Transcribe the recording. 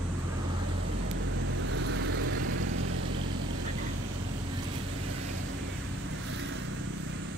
(no speech)